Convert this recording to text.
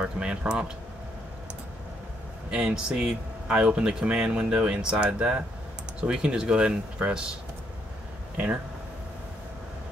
Our command prompt and see I open the command window inside that. So we can just go ahead and press enter.